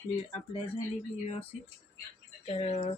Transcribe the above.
Apply झाली की व्यवस्थित. तर.